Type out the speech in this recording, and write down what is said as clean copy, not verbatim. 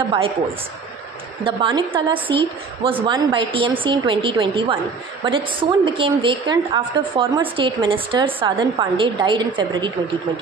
Bypolls. The Maniktala seat was won by TMC in 2021, but it soon became vacant after former state minister Sadhan Pandey died in February 2022.